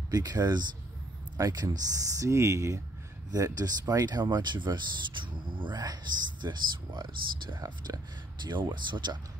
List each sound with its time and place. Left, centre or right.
0.1 s speech: right
1.4 s speech: right
3.3 s speech: right
5.7 s speech: right
6.4 s speech: right
7.6 s speech: right
8.5 s speech: right